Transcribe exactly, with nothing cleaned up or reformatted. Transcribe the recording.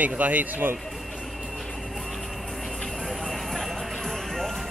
Because I hate smoke.